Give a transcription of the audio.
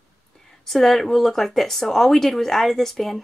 so that it will look like this. So all we did was add this band.